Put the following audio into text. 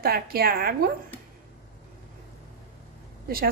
Tá aqui a água. Deixar